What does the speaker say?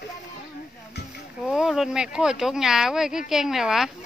โอ้ รถแมคโครจกหญ้าเว้ย คือเก่งแท้วะ